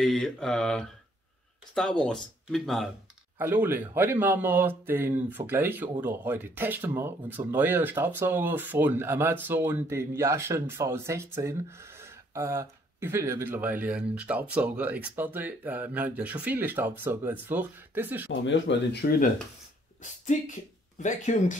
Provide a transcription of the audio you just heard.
Star Wars mitmachen. Hallo, heute machen wir den Vergleich oder heute testen wir unseren neuen Staubsauger von Amazon, den Jasion V16. Ich bin ja mittlerweile ein Staubsauger-Experte. Wir haben ja schon viele Staubsauger jetzt durch. Das ist, machen wir erstmal den schönen Stick Vacuum.